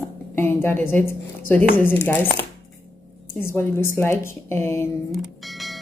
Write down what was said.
And that is it. So this is it, guys. This is what it looks like. And